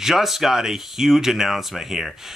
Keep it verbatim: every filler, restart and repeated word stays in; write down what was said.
Just got a huge announcement here.